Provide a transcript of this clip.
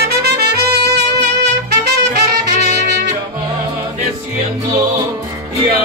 Ya viene amaneciendo.